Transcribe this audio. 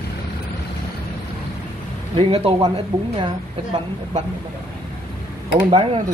Riêng cái tô quanh ít bún nha, ít bánh, ít bánh, ít bánh. Ủa mình bán từ